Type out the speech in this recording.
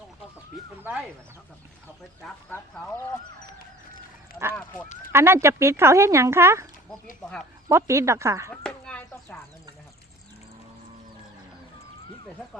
เขาก็ปิดมันไว้บัดนี้เขาก็เขาไปจับตัดเขา อนาคต อันนั้นจะปิดเขาเฮ็ดหยังคะ บ่ปิดบ่ครับ บ่ปิดดอกค่ะ มันเป็นง่ายต่อการนั่นนี่นะครับ ปิดไปซะก่อน